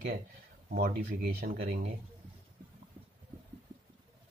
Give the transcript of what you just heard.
है, मॉडिफिकेशन करेंगे।